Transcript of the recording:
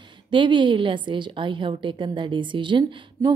Devi Ahilya says, I have taken the decision. No.